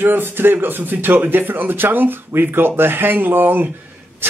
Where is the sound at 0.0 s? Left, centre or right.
Right.